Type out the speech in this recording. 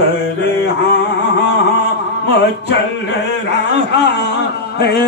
हाँ मचल रहा है।